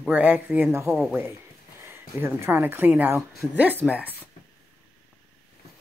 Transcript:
We're actually in the hallway because I'm trying to clean out this mess.